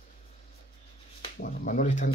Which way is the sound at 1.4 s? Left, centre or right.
Left.